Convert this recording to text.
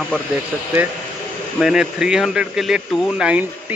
पर देख सकते हैं मैंने 300 के लिए 290।